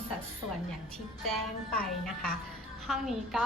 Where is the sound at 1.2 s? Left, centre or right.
Centre.